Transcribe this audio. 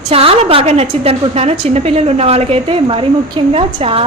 చాలా బాగా నచ్చింది అనుకుంటున్నాను. చిన్నపిల్లలు ఉన్న వాళ్ళకైతే మరీ ముఖ్యంగా చాలా.